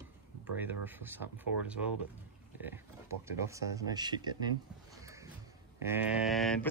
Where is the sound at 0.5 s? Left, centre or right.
Centre.